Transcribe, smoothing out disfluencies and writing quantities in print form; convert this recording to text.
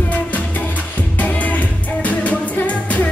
Everyone.